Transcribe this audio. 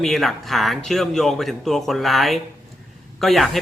มีหลักฐานเชื่อมโยงไปถึงตัวคนร้าย ก็อยากให้